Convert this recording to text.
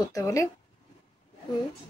করতে বলি। হুম।